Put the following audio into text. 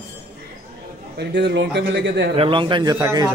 এটা long time লেগে দেয়। এটা লং টাইম যে থাকে।